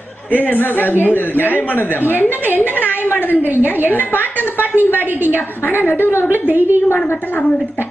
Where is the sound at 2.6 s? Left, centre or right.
Left.